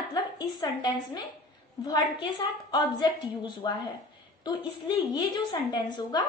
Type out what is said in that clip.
मतलब इस सेंटेंस में वर्ब के साथ ऑब्जेक्ट यूज हुआ है, तो इसलिए ये जो सेंटेंस होगा